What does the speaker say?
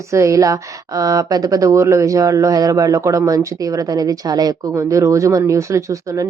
ఇలా పెద్ద పెద్ద ఊర్లో విజయవాడలో, హైదరాబాద్లో కూడా మంచు తీవ్రత అనేది చాలా ఎక్కువగా ఉంది. రోజు మనం న్యూస్లో చూస్తున్నాం.